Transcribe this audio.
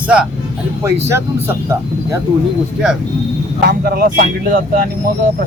पैसा आणि पैशातून सत्ता या दोन्ही गोष्टी हव्या. काम करायला सांगितलं जातं आणि मग.